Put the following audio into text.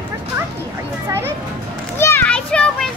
First Pocky. Are you excited? Yeah, I sure.